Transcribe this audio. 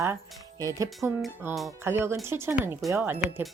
예, 대품 가격은 7,000원이고요. 완전 대품.